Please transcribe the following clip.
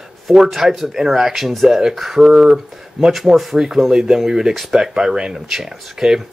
Four types of interactions that occur much more frequently than we would expect by random chance, okay?